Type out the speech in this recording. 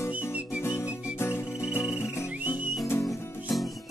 (no speech)